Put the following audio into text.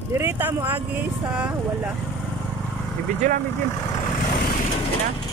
Diri ta mo agi sa wala. I-video lang, video. Sina?